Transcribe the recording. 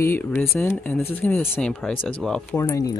Risen, and this is going to be the same price as well, $4.99.